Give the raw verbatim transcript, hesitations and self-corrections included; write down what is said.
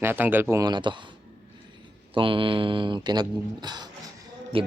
Natanggal po muna to. Itong pinag.